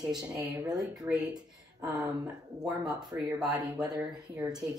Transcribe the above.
A really great warm up for your body, whether you're taking